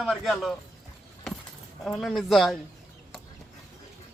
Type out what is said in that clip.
আমার গেল, এখন আমি যাই।